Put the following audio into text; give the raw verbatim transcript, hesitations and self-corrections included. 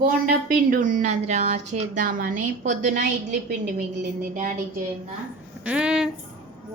బోండా పిండి ఉన్నదిరా, చేద్దామని. పొద్దున ఇడ్లీ పిండి మిగిలింది డాడీకి చేయంగా. మ్మ్.